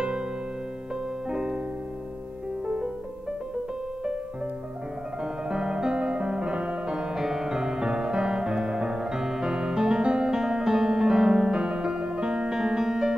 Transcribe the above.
(no speech)